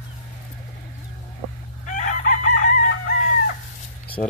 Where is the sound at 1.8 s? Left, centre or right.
Left.